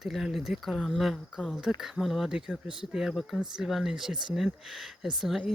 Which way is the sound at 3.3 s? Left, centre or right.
Centre.